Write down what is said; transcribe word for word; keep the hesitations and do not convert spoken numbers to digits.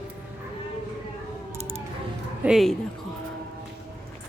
এই দেখো।